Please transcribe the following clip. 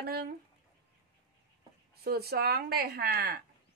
หนึ่ง สูตรสองได้ห้า